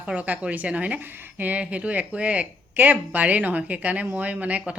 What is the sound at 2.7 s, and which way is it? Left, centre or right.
Speech, right.